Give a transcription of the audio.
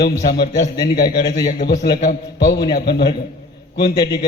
दम सामर्थ्य असं त्यांनी काय करायचं, एकदा बसलं का पाहू म्हणे आपण बरं का कोणत्या ठिकाणी.